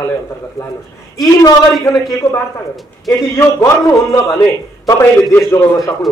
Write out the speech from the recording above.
अन्तर्गत लानुहोस्। यी नगरिकन के को वार्ता गरौँ? यदि यो गर्नुहुन्न भने तपाईँले देश जोगाउन सक्नु।